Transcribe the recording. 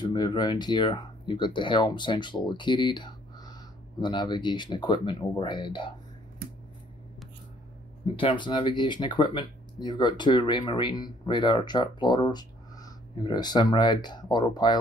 We move around here, you've got the helm centrally located with the navigation equipment overhead. In terms of navigation equipment, you've got two Raymarine radar chart plotters, you've got a Simrad autopilot